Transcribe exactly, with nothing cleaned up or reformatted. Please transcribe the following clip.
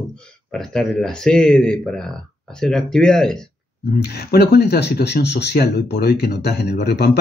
Para estar en la sede, para hacer actividades. Bueno, ¿cuál es la situación social hoy por hoy que notás en el barrio Pampa?